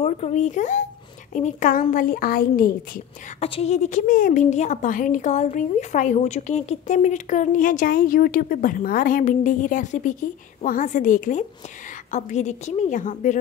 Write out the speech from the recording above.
करिएगा, मेरी काम वाली आई नहीं थी। अच्छा ये देखिए मैं भिंडियाँ अब बाहर निकाल रही हूँ, फ्राई हो चुकी हैं। कितने मिनट करनी है जाएं यूट्यूब पे भरमार हैं भिंडी की रेसिपी की, वहाँ से देख लें। अब ये देखिए मैं यहाँ पे।